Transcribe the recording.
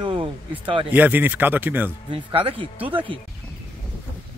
História. E é vinificado aqui mesmo? Vinificado aqui, tudo aqui.